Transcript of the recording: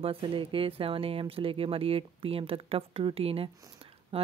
सुबह से लेके 7 AM से लेके हमारी 8 PM तक टफ रूटीन है।